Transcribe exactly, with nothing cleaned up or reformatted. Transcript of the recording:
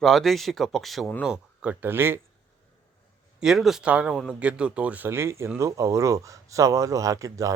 ಪ್ರಾದೇಶಿಕ ಪಕ್ಷವನ್ನು ಕಟ್ಟಲಿ, ಎರಡು ಸ್ಥಾನವನ್ನು ಗೆದ್ದು ತೋರಿಸಲಿ ಎಂದು ಅವರು ಸವಾಲು ಹಾಕಿದ್ದಾರೆ.